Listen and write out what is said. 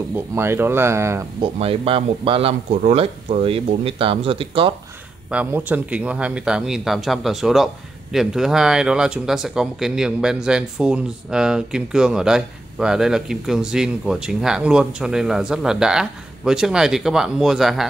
Bộ máy đó là bộ máy 3135 của Rolex với 48 giờ tích cót, 31 chân kính và 28.800 tần số động. Điểm thứ hai đó là chúng ta sẽ có một cái niềng bezel full kim cương ở đây, và đây là kim cương zin của chính hãng luôn, cho nên là rất là đã. Với chiếc này thì các bạn mua giá hãng.